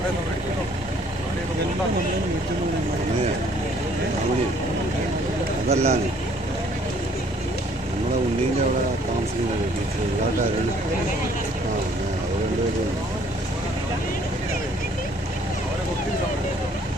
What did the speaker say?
അതല്ല, നമ്മളെ ഉണ്ണീന്റെ അവിടെ താമസിക്കുന്ന ടീച്ചർ ഉള്ളാട്ടായിരുന്നു. ആ, അവർ രണ്ടുപേരും.